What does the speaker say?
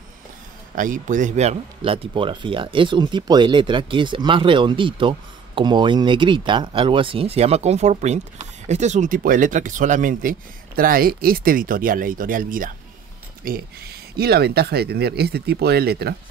Ahí puedes ver la tipografía. Es un tipo de letra que es más redondito, como en negrita, algo así. Se llama Comfort Print. Este es un tipo de letra que solamente trae este editorial, la editorial Vida. Y la ventaja de tener este tipo de letra